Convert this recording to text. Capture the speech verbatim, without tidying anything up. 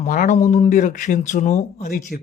మరణము నుండి రక్షించును అని చెప్పి.